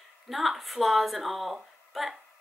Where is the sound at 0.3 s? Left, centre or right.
Centre.